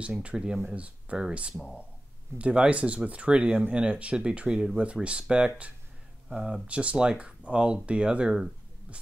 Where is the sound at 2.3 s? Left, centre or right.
Centre.